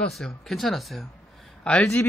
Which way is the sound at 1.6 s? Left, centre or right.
Centre.